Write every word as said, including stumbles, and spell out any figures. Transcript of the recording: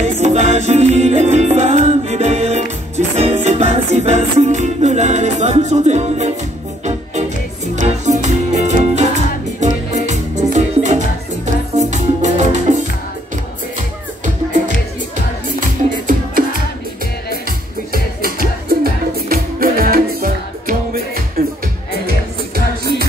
Si fragile être une femme libérée, tu sais, c'est pas si facile, ne la laisse pas vous chanter. Elle est si fragile être une femme libérée, tu sais, c'est pas si facile de la laisse pas tomber. Elle est si fragile être une femme libérée, tu sais, c'est pas si facile de la laisse pas tomber. Elle est si fragile.